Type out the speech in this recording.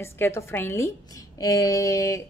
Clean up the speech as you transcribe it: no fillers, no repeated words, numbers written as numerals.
Es keto friendly.